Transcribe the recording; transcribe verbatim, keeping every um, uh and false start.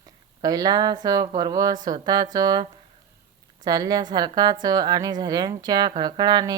कैलास पर्वत स्वतःच चालल्यासारखाच आणि झऱ्यांच्या खळखळाने.